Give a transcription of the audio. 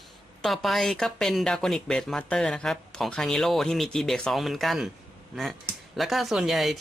ต่อไปก็เป็น Dragonic Blade Master นะครับ ของคางเงโร่ที่มี G Break 2เหมือนกันนะ แล้วก็ส่วนใหญ่